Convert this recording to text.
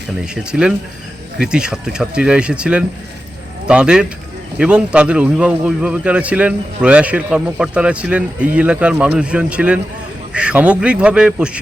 এখানে এসেছিলেন, কৃতি ছাত্রছাত্রীরা এসেছিলেন, তাদের এবং তাদের অভিভাবক অভিভাবিকারা ছিলেন, প্রয়াসের কর্মকর্তারা ছিলেন, এই এলাকার মানুষজন ছিলেন। সামগ্রিকভাবে।